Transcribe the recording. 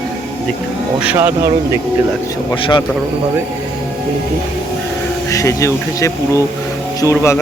দেখতে অসাধারণ দেখতে লাগছে, অসাধারণভাবে কিন্তু সেজে উঠেছে পুরো চোরবাগান।